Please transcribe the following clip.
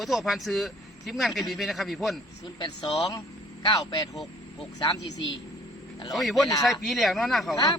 บอร์โทรพันซื้อทีมงานไก่บินไปนะครับพี่พ่น 082 986 6344ตลอด ของพี่พ่นนี่ใส่ปีแรกเนาะหน้าเขา ครับ